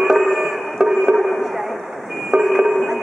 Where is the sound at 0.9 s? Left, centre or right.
Centre.